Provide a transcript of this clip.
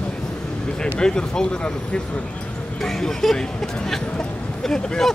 We zijn betere foto dan het gisteren. Een uur of twee.